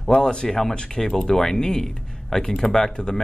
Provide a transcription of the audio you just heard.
Well, let's see, how much cable do I need? I can come back to the